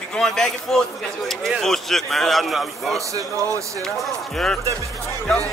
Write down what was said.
Going back and forth. Bullshit, man. I know how we going. Bullshit, no bullshit. Huh? Yeah.